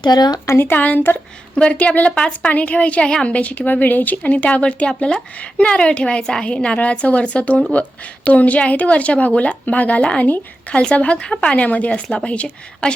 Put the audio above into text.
तर आणि त्यानंतर वरती आपल्याला 5 पाने ठेवायची आहे आंब्याची किंवा विड्याची आणि त्यावरती आपल्याला नारळ ठेवायचा आहे. नारळाचं वरचं तोंड जे आहे ते वरच्या भागाला आणि खालचा भाग हा पाण्यामध्ये असला पाहिजे. अशा.